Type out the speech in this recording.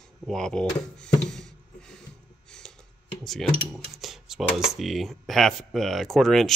wobble. Once again, as well as the quarter inch.